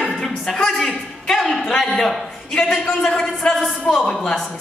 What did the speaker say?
Вдруг заходит контролер. И как только он заходит, сразу с Вовы глаз не